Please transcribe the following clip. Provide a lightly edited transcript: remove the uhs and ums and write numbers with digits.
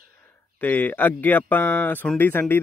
تے اگے آپاں سنڈی سنڈی۔